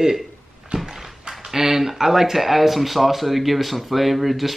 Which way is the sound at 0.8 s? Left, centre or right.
Centre.